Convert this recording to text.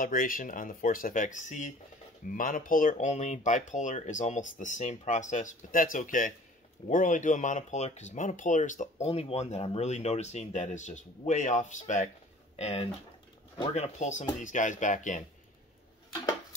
Calibration on the ForceFX C. Monopolar only, bipolar is almost the same process, but that's okay. We're only doing monopolar because monopolar is the only one that I'm really noticing that is just way off spec, and we're gonna pull some of these guys back in.